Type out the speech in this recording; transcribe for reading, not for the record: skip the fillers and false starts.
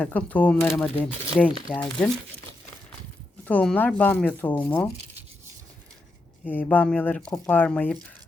Takım tohumlarıma denk geldim. Bu tohumlar bamya tohumu. Bamyaları koparmayıp